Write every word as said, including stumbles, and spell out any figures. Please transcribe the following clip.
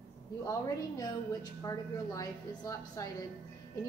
You already know which part of your life is lopsided, and